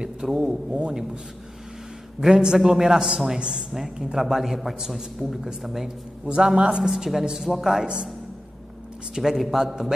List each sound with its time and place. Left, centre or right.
0.2 s a man's voice: centre
2.2 s a man's voice: centre
6.2 s a man's voice: right
6.8 s a man's voice: centre
9.1 s a man's voice: centre